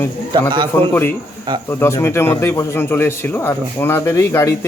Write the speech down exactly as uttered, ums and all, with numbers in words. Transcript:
থানাতে ফোন করি তো দশ মিনিটের মধ্যেই প্রশাসন চলে এসেছিলো। আর ওনাদেরই গাড়িতে।